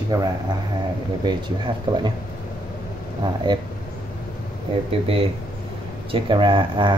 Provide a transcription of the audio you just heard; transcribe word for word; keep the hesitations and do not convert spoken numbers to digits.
Camera a hai e pê chín H các bạn nhé. A F E P P chiếc camera A.